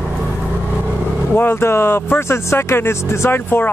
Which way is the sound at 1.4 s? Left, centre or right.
Left.